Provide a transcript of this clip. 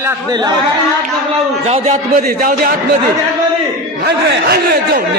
हात नाही लावायचा. जाऊ दे आतमध्ये, जाऊ दे आतमध्ये. हाण रे, हाण रे, जाऊ.